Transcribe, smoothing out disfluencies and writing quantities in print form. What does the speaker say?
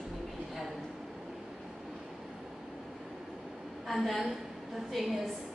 Be held. And then the thing is,